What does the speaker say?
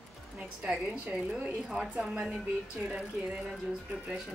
Next again Shailu, ఈ hot సమ్మర్ని beat చేయడానికి ఏదైనా జ్యూస్ ప్రిపరేషన్.